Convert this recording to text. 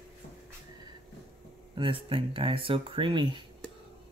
This thing, guys, so creamy.